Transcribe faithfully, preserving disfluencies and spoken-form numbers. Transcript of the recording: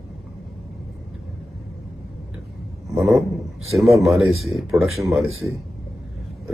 మనం సినిమాలు మానేసి, ప్రొడక్షన్ మానేసి.